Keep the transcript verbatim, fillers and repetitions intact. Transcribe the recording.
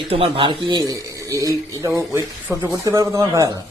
তোমার ভার কি এই এটা ওয়েট সহ্য করতে পারবো তোমার ভার?